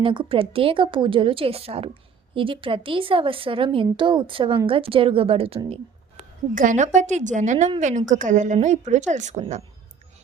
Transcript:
ఆయనకు ప్రత్యేక పూజలు చేస్తారు. ఇది ప్రతి సంవత్సరం ఎంతో ఉత్సవంగా జరగబడుతుంది. గణపతి జననం వెనుక కథలను ఇప్పుడు తెలుసుకుందాం.